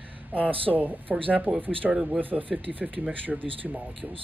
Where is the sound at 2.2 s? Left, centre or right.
Right.